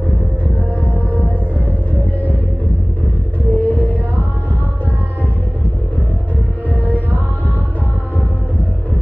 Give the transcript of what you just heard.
Such a dream, feel your way, feel your pulse.